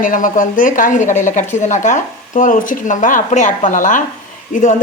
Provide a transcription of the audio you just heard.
நமக்கு வந்து காய்கறி கடையில் கிடச்சிதுனாக்கா தோலை உரிச்சிட்டு நம்ம அப்படியே ஆட் பண்ணலாம். இது வந்து.